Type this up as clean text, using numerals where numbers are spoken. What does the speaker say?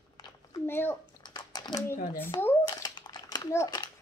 Milk. Sådan. Milk.